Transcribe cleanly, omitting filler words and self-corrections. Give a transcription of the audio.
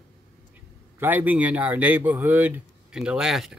Driving in our neighborhood in the last